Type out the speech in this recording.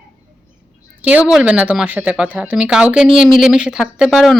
কেউ বলবে না তোমার সাথে কথা। তুমি কাউকে নিয়ে মিলেমিশে থাকতে পারো।